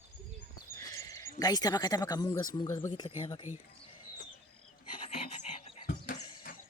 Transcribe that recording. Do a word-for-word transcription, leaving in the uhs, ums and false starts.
गाईस, त्या बघा, त्या बघा, मुंगस मुंगस बघितलं का? या बघा, हे. या बघा, या बघा, या बघा.